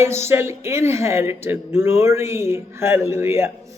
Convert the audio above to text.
Shall inherit glory. Hallelujah.